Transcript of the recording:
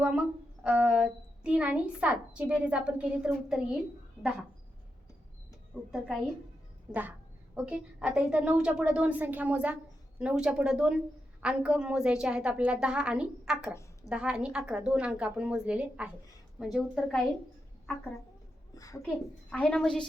मग 3 आणि 7ची बेरीज आपण केली तर उत्तर येईल 10. उत्तर काय येईल? 10. ओके. आता इथं 9च्या पुढे दोन संख्या मोजा. 9च्या पुढे दोन अंक मोजायचे आहेत आपल्याला, 10 आणि 11. 10 आणि 11 दोन अंक आपण मोजलेले आहेत, म्हणजे उत्तर काय येईल? 11. ओके, आहे ना? म्हणजे.